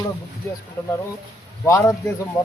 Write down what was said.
కూడా గుర్తు చేసుకుంటున్నారు. భారతదేశం.